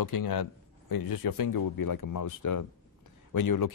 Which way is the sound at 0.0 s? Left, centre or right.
Left.